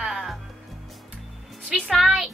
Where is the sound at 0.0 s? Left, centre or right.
Centre.